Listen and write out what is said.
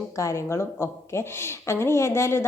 കാര്യങ്ങളും ഒക്കെ. അങ്ങനെ ഏതായാലും.